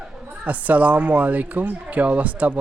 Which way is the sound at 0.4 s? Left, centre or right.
Right.